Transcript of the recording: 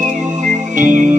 (no speech)